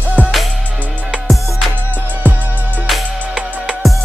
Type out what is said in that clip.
(no speech)